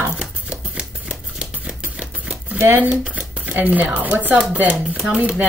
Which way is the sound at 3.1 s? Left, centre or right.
Right.